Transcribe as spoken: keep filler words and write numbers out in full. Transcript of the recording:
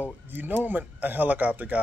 You know I'm a helicopter guy.